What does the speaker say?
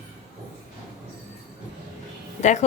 দেখো।